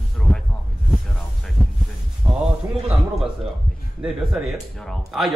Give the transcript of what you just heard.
선수로 활동하고 있는 19살 김수현입니다. 종목은 안 물어봤어요. 네, 몇 살이에요? 19. 아,